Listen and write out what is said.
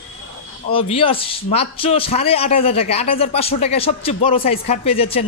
ও viewers, মাত্র 8,500 টাকা, 8,500 টাকায় সবচেয়ে বড় সাইজ খাট পেয়ে যাচ্ছেন।